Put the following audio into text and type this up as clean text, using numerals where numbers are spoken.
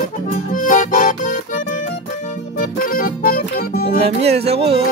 La mierda ese agudo.